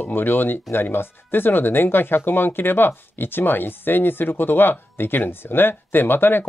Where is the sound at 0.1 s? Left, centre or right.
Left.